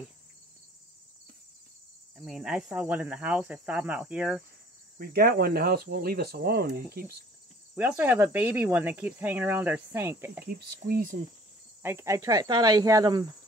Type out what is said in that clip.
I mean, I saw one in the house. I saw him out here. We've got one in the house, won't leave us alone. He keeps. We also have a baby one that keeps hanging around our sink. He keeps squeezing. I thought I had him.